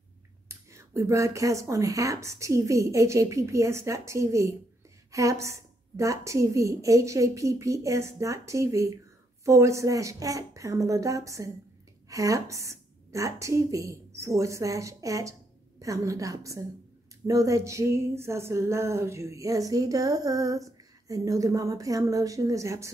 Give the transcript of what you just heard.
We broadcast on HAPPS TV, HAPPS.TV, HAPPS.TV, HAPPS.TV /@Pamela Dobson. HAPPS.TV /@Pamela Dobson. Know that Jesus loves you. Yes, he does. And know that Mama Pam loves you. And there's absolutely